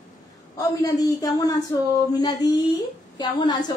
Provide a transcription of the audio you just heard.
ও মিনাদি কেমন আছো? মিনাদি কেমন আছো?